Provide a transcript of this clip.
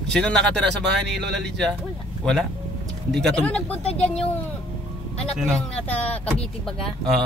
Sino nakatira sa bahay ni Lola Lydia? Wala. Wala? Hindi ka Pero nagpunta dyan yung anak Sino? niyang nasa Cavite baga. Oo.